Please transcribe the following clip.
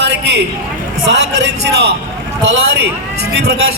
సహకరించిన తలారి చిట్టి ప్రకాష్.